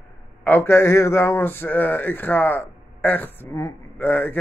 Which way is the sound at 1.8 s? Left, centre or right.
Left.